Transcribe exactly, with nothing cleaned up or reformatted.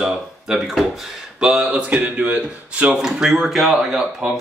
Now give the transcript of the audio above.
So that'd be cool. But let's get into it. So for pre-workout, I got Pump.